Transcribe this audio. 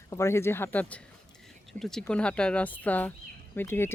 আবার এই যে হাঁটার ছোট চিকন হাঁটার রাস্তা, আমি একটু হেঁটে।